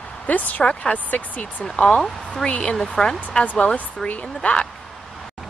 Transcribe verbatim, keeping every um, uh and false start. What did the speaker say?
This truck has six seats in all, three in the front as well as three in the back.